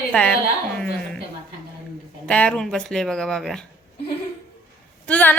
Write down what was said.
तयार होऊन बसले बघा बाब्या. तू जाणार?